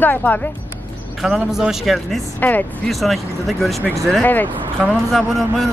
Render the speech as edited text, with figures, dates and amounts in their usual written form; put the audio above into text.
Daha yap abi. Kanalımıza hoş geldiniz. Evet. Bir sonraki videoda görüşmek üzere. Evet. Kanalımıza abone olmayı